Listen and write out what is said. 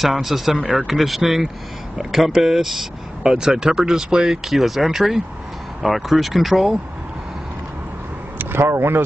Sound system, air conditioning, compass, outside temperature display, keyless entry, cruise control, power windows.